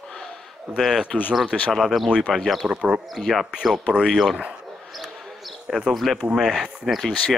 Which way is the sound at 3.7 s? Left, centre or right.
Right.